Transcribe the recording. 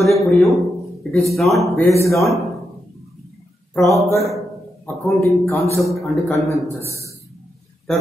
புரியும். It is not based on proper accounting concept and conventions.